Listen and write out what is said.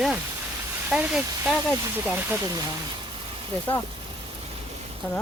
빨개지지가 않거든요. 그래서 저는.